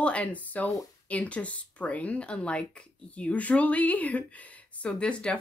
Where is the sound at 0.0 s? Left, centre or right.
Left.